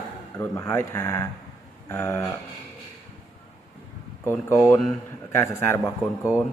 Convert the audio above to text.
រួចមកហើយថា អឺកូនការសិក្សារបស់កូន។